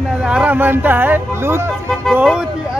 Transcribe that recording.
नज़ारा बनता है, लुक बहुत ही।